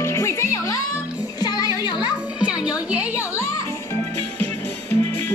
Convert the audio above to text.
味噌有了，沙拉油有了，酱油也有了。